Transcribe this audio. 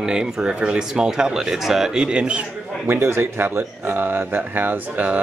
Name for a fairly small tablet. It's an 8-inch Windows 8 tablet that has